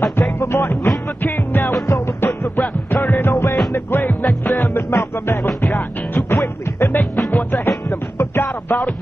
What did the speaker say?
A day for Martin Luther King, now his soul is put to rest. Turning over in the grave next to him is Malcolm X. Forgot too quickly, it makes me want to hate them. Forgot about his.